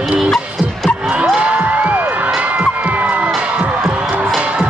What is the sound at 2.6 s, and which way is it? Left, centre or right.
Crowd, right.